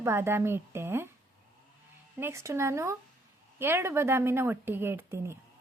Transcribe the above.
ಬಾದಾಮಿ ಇಟ್ಟೆ. ನೆಕ್ಸ್ಟ್ ನಾನು 2 ಬಾದಾಮಿನ ಒಟ್ಟಿಗೆ ಇಡ್ತೀನಿ.